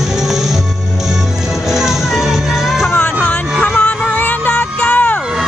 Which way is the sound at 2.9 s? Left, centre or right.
Left.